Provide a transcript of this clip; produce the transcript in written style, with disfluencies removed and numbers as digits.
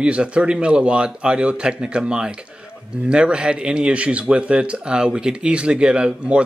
We use a 30 milliwatt Audio Technica mic. Never had any issues with it. We could easily get more